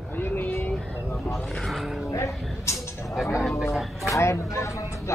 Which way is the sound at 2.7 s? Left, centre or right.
Left.